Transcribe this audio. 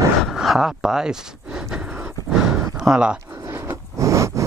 Rapaz. Olha lá.